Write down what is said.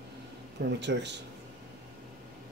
Permatex.